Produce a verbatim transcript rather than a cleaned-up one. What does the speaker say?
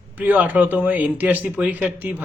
প্রিয় আঠারোতম এনটিআরসি পরীক্ষার্থী।